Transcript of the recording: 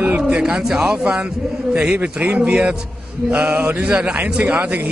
Der ganze Aufwand, der hier betrieben wird, und das ist eine einzigartige.